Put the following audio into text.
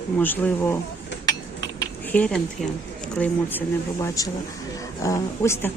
Можливо, Херінг, я клеймо це не побачила. Ось.